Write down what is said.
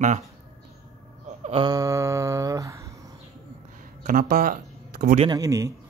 Nah, kenapa kemudian yang ini?